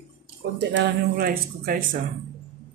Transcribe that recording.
Kunti na lang yung rice ko, guys, ah.